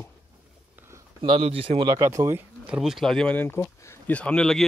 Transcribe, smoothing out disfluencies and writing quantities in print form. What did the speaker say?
लालू जी से मुलाकात हो गई, तरबूज खिला दिया मैंने इनको। ये सामने लगी है।